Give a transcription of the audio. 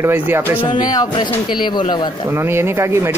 Advice दिया operation? उन्होंने operation के लिए बोला हुआ था। उन्होंने ये नहीं कहा कि?